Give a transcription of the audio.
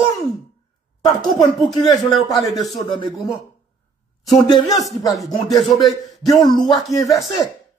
Moun pa konprann pou ki rezon lè yo pale de Sodòm e Gomò. Son devyans ki pral ye, gon dezobeyi, gen yon lwa ki envèse.